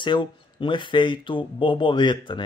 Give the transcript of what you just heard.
Um efeito borboleta, né?